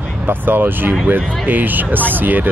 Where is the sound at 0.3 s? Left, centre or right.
Right.